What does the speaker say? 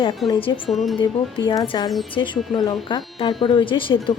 এখন এই যে ফোড়ন দেব পেঁয়াজ আর হচ্ছে শুকনো লঙ্কা, তারপরে ওই যে সেদ্ধ।